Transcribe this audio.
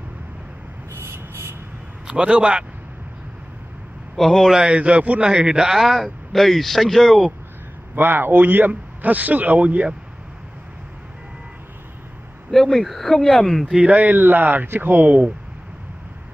Và thưa bạn, quả hồ này giờ phút này đã đầy xanh rêu và ô nhiễm, thật sự là ô nhiễm. Nếu mình không nhầm thì đây là chiếc hồ.